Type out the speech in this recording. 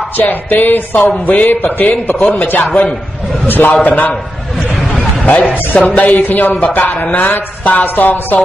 ចេះទេ សូមវេប្រគេនប្រគុណម្ចាស់វិញ ឆ្លើយប៉ុណ្ណឹងហើយ។ សម្ដីខ្ញុំបករណាសាសងសូ។